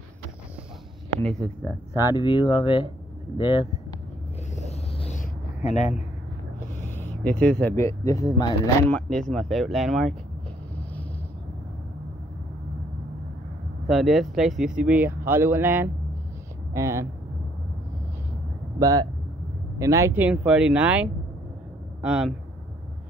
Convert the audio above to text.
And this is the side view of it. This, and then this is a bit. This is my landmark. This is my favorite landmark. So this place used to be Hollywoodland, but in 1949,